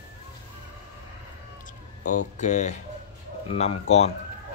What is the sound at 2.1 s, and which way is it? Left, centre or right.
Speech, left.